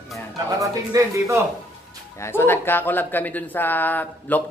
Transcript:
Yan. Nakarating din dito. Yan. So nagka-collab kami dun sa Loft.